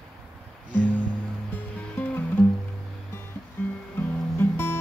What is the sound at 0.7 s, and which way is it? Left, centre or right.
Music, left.